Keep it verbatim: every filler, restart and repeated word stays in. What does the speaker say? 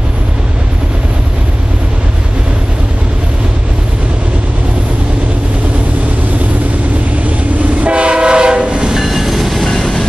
(no speech)